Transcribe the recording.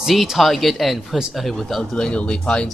Z target and press O without delaying the reply.